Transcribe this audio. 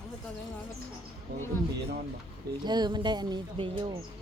ตอนน้อยๆ มันขา โอ้ เป็นเปนอนบ่ เป เออ มันได้อันนี้เปโยก